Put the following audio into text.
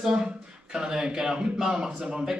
Kann dann gerne auch mitmachen, macht das einfach im